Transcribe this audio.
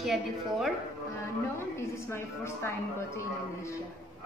Before? No, this is my first time go to Indonesia.